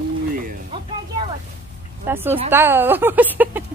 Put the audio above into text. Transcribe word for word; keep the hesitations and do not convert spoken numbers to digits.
Está asustado, don José.